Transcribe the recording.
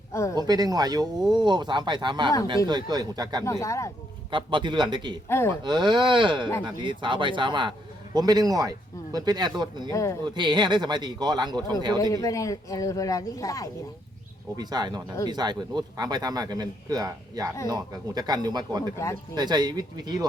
เออ ผมเป็นเด็กหน่อยอยู่โอ้สามไปสามมาแม่นเคยหูจักกันเลย น้องสาวเราสิ กับบ่ที่เลื่อนตะกี้ เออ เออนั่นที่สาวไปสาวมา ผมเป็นเด็กหน่อยเพิ่นเป็นแอดรถอย่างเงี้ยเท่แห้งได้สมัยตีก็หลังรถสองแถวตะกี้ เป็นเออเวลาที่ได้ โอ้พี่ชายเนาะนั่นพี่ชายเพิ่นโอ้ถามไปถามมาก็แม่นเครือญาติเนาะก็ฮู้จักกันอยู่มาก่อนแต่กันแต่ใช้วิธีร